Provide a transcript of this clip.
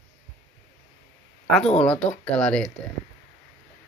Adola tocca la rete.